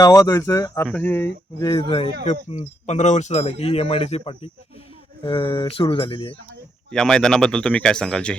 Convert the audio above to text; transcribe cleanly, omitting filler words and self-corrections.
गावात व्हायचं. आता हे म्हणजे एक 15 वर्ष झालं की MIDC पाटी सुरू झालेली आहे. या मैदानाबद्दल तुम्ही काय सांगाल जे?